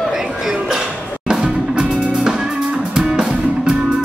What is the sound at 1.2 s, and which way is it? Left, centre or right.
Music, centre.